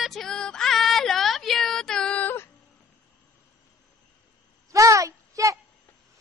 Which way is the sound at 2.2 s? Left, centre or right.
Left.